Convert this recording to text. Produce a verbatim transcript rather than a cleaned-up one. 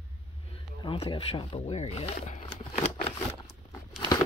I don't think I've shot Beware yet.